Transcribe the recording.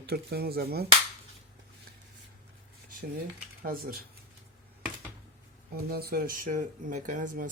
Oturttuğumuz zaman şimdi hazır. Ondan sonra şu mekanizma.